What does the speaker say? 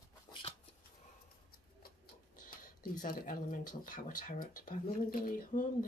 These are the Elemental Power Tarot by Melinda Leholm.